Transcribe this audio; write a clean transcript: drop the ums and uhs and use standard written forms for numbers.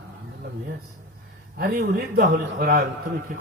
আমি বললাম, "Yes." "Are you read the Holy Quran?" তুমি কি